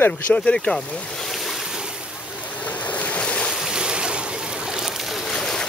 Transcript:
Fermo che c'è la telecamera.